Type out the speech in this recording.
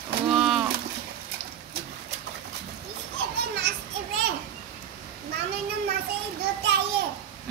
Wow.